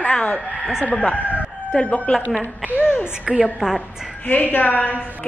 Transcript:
Out. Nasa baba. 12 o'clock na. Si Kuya Pat. Hey guys!